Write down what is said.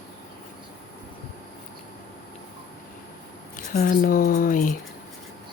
ฮานอย